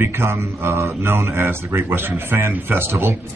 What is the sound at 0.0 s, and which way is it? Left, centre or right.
Speech, right.